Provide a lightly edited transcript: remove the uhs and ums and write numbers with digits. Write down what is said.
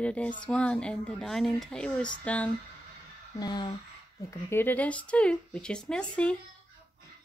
Desk 1 and the dining table is done. Now the computer desk 2, which is messy.